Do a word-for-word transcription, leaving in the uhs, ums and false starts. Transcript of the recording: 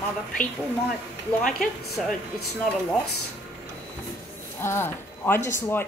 Other people might like it, so it's not a loss. Uh, I just like